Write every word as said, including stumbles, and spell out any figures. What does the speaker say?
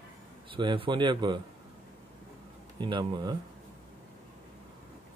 So handphone dia apa? Ni nama.